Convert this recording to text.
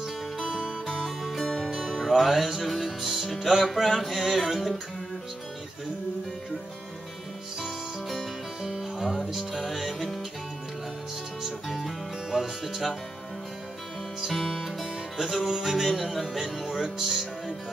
Her eyes, her lips, her dark brown hair, and the curves beneath her dress. Harvest time it came at last, so heavy was the task that the women and the men worked side by